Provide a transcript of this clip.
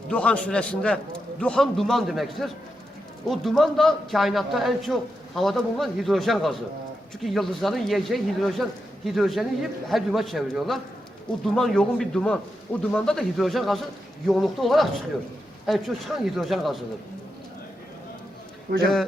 Duhan suresinde Duhan duman demektir. O duman da kainatta en çok havada bulunan hidrojen gazı. Çünkü yıldızların yiyeceği hidrojeni yiyip helyuma çeviriyorlar. O duman yoğun bir duman. O dumanda da hidrojen gazı yoğunluklu olarak çıkıyor. En çok çıkan hidrojen gazıdır. Hocam.